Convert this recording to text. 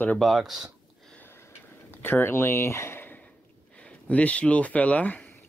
Litter box. Currently, this little fella.